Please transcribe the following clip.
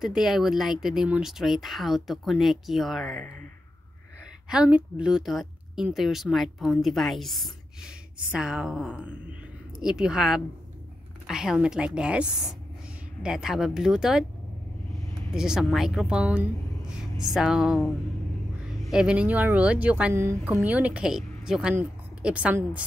Today I would like to demonstrate how to connect your helmet Bluetooth into your smartphone device. So if you have a helmet like this that have a Bluetooth, this is a microphone. So even in your road, you can communicate. You can, if